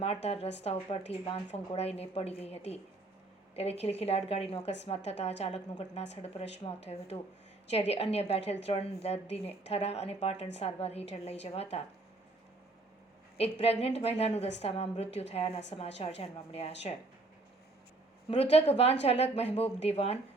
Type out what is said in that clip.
મારતા રસ્તા ઉપરથી વાન ફંગોળાઈને પડી ગઈ હતી. ત્યારે ખિલખિલાટ ગાડીનો અકસ્માત થતાં ચાલકનું ઘટના સ્થળ પર જ મોત થયું હતું, જ્યારે અન્ય બેઠેલ ત્રણ દર્દીને થરા અને પાટણ સારવાર હેઠળ લઈ જવાતા એક પ્રેગ્નન્ટ મહિલાનું રસ્તામાં મૃત્યુ થયાના સમાચાર જાણવા મળ્યા છે. મૃતક વાહન ચાલક મહેબૂબ દિવાન.